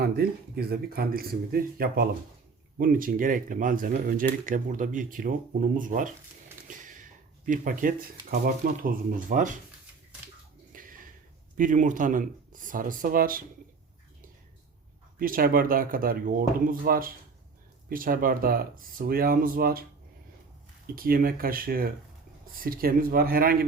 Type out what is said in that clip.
Kandil, biz de bir kandil simidi yapalım. Bunun için gerekli malzeme, öncelikle burada 1 kilo unumuz var. Bir paket kabartma tozumuz var. Bir yumurtanın sarısı var. Bir çay bardağı kadar yoğurdumuz var. Bir çay bardağı sıvı yağımız var. 2 yemek kaşığı sirkemiz var. Herhangi